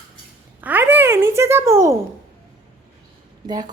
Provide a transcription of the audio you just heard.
আরে নিচে যাব। দেখো।